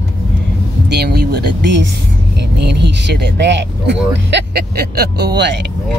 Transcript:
Then we would have this, and then he should have that. Don't worry. What? Don't